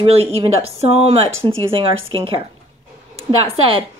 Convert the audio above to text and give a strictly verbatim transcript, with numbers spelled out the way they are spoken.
Really evened up so much since using our skincare. That said,